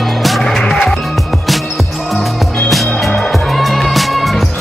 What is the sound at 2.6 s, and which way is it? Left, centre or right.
Music, centre.